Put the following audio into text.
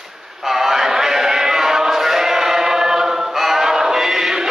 I cannot tell how he.